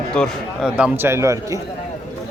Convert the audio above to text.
তোর দাম চাইলো আর কি।